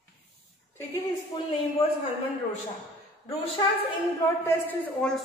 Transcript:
ठीक है, his full name was Hermann Rorschach. Rorschach's ink blot test is also